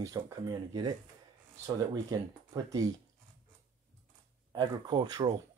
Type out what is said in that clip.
Don't come in and get it, so that we can put the agricultural